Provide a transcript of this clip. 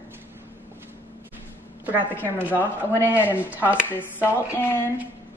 Forgot the camera's off. I went ahead and tossed this salt in.